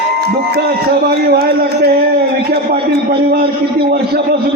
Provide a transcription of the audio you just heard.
दुःखात सहभागी व्हायला लागते. हे विखे पाटील परिवार किती वर्षापासून.